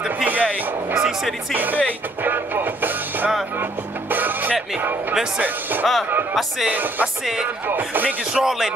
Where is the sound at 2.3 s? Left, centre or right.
Right.